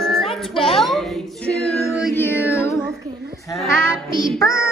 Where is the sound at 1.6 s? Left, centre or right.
Centre.